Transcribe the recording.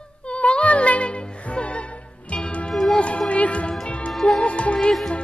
么泪痕，我悔恨，我悔恨。